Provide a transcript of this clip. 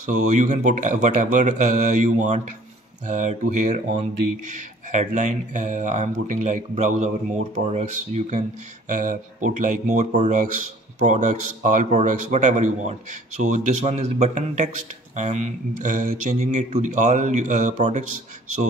So you can put whatever you want to here on the headline. I'm putting like browse our more products. You can put like more products, products, all products, whatever you want. So this one is the button text. I'm changing it to the all products. So